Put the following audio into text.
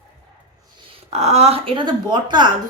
এটা তো বটা।